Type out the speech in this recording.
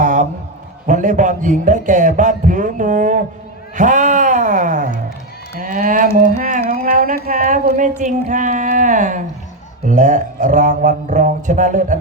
3วอลเลย์บอลหญิงได้แก่บ้านผือหมู่ 5 หมู่5ของเรานะคะ คุณแม่จริงค่ะ และรางวัลรองชนะเลิศอัน